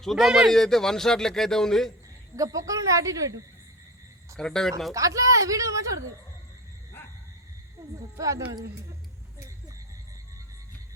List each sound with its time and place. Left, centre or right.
0.0 s a man's voice: centre
2.3 s speech: right
4.4 s speech: centre
4.9 s speech: right
7.8 s speech: right